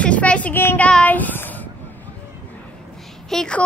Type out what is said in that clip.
His face again, guys. He cool.